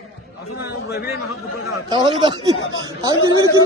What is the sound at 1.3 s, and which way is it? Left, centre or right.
A man's voice, centre.